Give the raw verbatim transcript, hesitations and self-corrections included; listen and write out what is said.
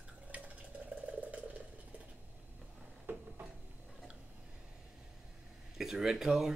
It's a red color.